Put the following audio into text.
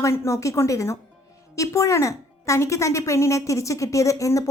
അവൻ നോക്കിക്കൊണ്ടിരുന്നു. ഇപ്പോഴാണ് തനിക്ക് തന്റെ പെണ്ണിനെ തിരിച്ചു കിട്ടിയത് എന്ന്.